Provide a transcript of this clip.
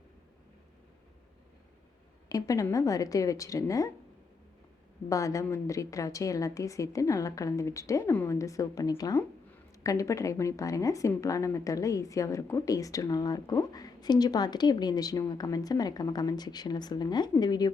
இப்போ நம்ம வறுத்து வச்சுருந்த பாதாம், முந்திரி, திராட்சை எல்லாத்தையும் சேர்த்து நல்லா கலந்து விட்டுட்டு நம்ம வந்து சர்வ் பண்ணிக்கலாம். கண்டிப்பாக ட்ரை பண்ணி பாருங்கள். சிம்பிளான மெத்தடில் ஈஸியாகவும் இருக்கும், டேஸ்ட்டும் நல்லாயிருக்கும். செஞ்சு பார்த்துட்டு எப்படி இருந்துச்சுன்னு உங்கள் கமெண்ட்ஸை மறக்காமல் கமெண்ட் செக்ஷனில் சொல்லுங்கள். இந்த வீடியோ.